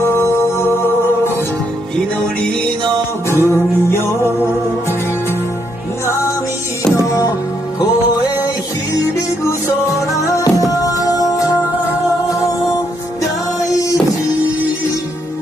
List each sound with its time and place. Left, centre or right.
0.0 s music: left
3.3 s music: left
6.0 s music: left
9.4 s music: left
13.7 s music: left